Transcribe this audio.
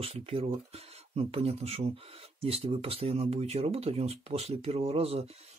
После первого, ну, понятно, что если вы постоянно будете работать, он после первого раза.